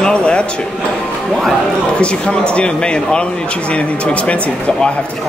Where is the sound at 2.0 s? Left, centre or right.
Left.